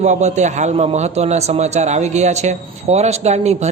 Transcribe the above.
બાબતે હાલમાં મહત્વના સમાચાર આવી ગયા છે. ફોરેસ્ટ ગાર્ડની.